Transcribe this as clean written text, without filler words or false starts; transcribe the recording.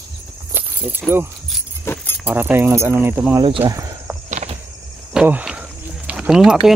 Let's go. Para tayong nag-ano nito mga lods ah. Oh, kumuha kayo.